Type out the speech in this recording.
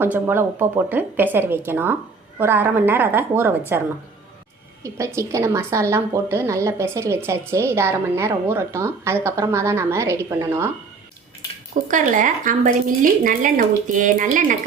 கொஞ்சம் போல் உப்பை போட்டு பெசரி வைக்கணும். ஒரு அரை மணி நேரம் அதை ஊற வச்சிடணும். இப்போ சிக்கனை மசாலாம் போட்டு நல்லா பெசரி வச்சாச்சு. இது அரை மணி நேரம் ஊறட்டும். அதுக்கப்புறமா தான் நாம் ரெடி பண்ணணும். குக்கரில் 50 மில்லி நல்லெண்ணெய் ஊற்றி நல்லெண்ணெய்.